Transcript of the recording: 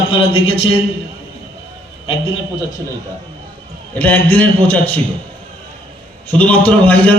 আপনারা দেখেছেন, একদিনের প্রচার ছিল এটা, এটা একদিনের প্রচার ছিল শুধুমাত্র ভাইজান।